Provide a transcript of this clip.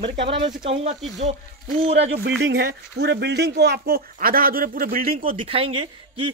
मेरे कैमरामैन से कहूंगा कि जो पूरा जो बिल्डिंग है, पूरे बिल्डिंग को आपको आधा अधूरे पूरे बिल्डिंग को दिखाएंगे कि।